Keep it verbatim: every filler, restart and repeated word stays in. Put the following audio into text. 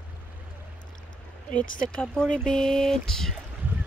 It's the Kaburi Beach.